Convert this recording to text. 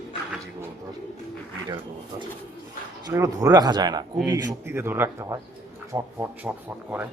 এই যে কবুতর, ব্রিডার কবুতর, আসলে এগুলো ধরে রাখা যায় না, খুবই শক্তিতে ধরে রাখতে হয়, ছটফট ছটফট করে।